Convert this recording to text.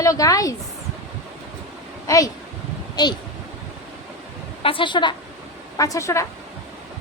Hello guys, এই এই পাছা সরা, পাছা সরা।